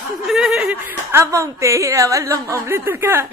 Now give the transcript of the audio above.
A mawng te hi a lawmawm lutuk a.